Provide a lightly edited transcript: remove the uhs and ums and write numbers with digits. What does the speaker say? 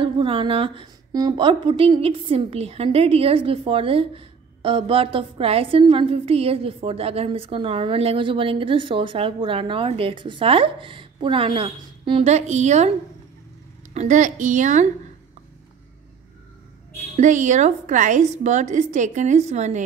पुराना। और putting it simply, 100 years before the birth of Christ and 150 years before the, अगर हम इसको नॉर्मल लैंग्वेज में बोलेंगे तो 100 साल पुराना और 150 साल पुराना। The year of Christ birth is taken is 1।